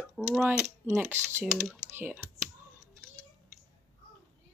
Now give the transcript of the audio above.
right next to here.